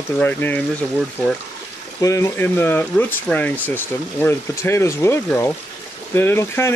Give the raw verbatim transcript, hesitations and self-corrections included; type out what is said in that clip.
The right name, there's a word for it. But in, in the root spraying system, where the potatoes will grow, that it'll kind of